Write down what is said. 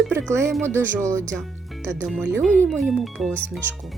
Приклеїмо до жолудя та домалюємо йому посмішку.